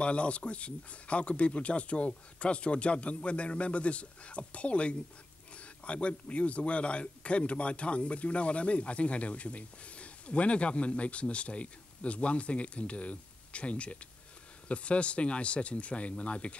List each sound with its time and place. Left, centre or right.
0.0 s speech: left